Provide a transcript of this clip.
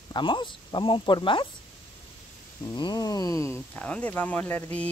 ¿Vamos? ¿Vamos por más? ¿A dónde vamos, Lardi?